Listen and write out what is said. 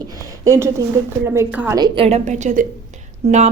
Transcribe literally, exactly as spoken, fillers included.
இன்று திங்கட்கிழமை காலை இடம்பெற்றது.